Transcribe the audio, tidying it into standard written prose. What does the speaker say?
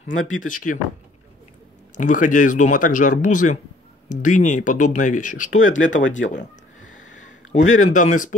Напиточки, выходя из дома, а также арбузы, дыни и подобные вещи. Что я для этого делаю? Уверен, данный способ.